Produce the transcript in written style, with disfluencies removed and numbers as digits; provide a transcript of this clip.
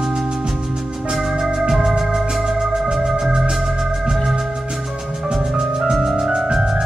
(no speech)